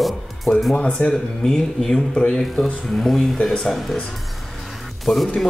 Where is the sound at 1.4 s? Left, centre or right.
Centre.